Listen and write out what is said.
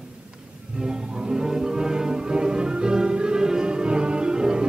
(no speech)